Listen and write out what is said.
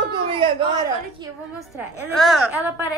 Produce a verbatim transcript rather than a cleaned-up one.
Comigo agora. Olha aqui, eu vou mostrar. Ela, Ah. ela parece.